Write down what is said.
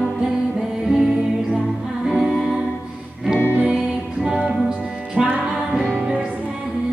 Baby, here's I am. Hold me close, try and understand.